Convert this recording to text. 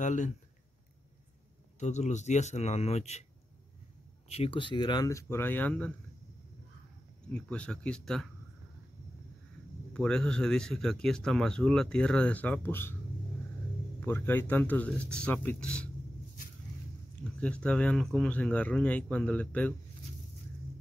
Salen todos los días en la noche. Chicos y grandes por ahí andan. Y pues aquí está. Por eso se dice que aquí está Tamazula, tierra de sapos, porque hay tantos de estos sapitos. Aquí está, vean cómo se engarruña ahí cuando le pego.